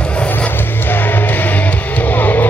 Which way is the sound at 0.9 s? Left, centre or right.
Left.